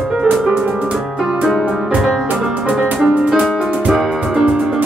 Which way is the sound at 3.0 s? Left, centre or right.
Centre.